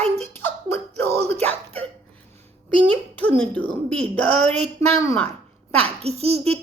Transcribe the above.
Bence çok mutlu olacaktır. Benim tanıdığım bir de öğretmen var. Belki siz de